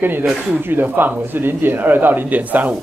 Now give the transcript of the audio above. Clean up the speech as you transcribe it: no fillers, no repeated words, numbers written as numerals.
给你的数据的范围是0.2到0.35。